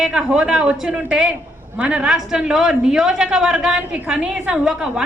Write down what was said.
హోదా వచ్చునుంటే మన రాష్ట్రంలో నియోజకవర్గానికి కనీసం ఒక